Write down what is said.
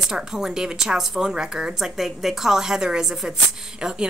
Start pulling David Chow's phone records. Like they call Heather as if it's, you